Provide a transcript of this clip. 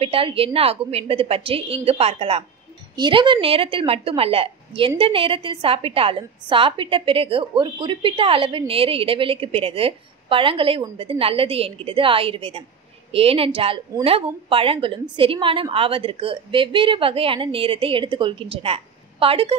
சாப்பிட்டால் என்ன ஆகும் என்பது பற்றி இங்கு பார்க்கலாம். இரவு நேரத்தில் மட்டுமல்ல, எந்த நேரத்தில் சாப்பிட்டாலும் சாப்பிட்ட பிறகு ஒரு குறிப்பிட்ட அளவு நேர இடைவெளிக்கு பிறகு பழங்களை உண்பது நல்லது என்கிறது ஆயுர்வேதம். ஏனென்றால் உணவும் பழங்களும் செரிமானம் ஆவதற்கு வெவ்வேறு வகையான நேரத்தை எடுத்துக்கொள்கின்றன. படுக்க